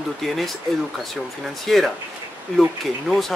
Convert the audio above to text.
Tienes educación financiera. Lo que no